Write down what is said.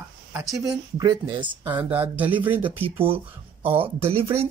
Achieving greatness and delivering the people or delivering.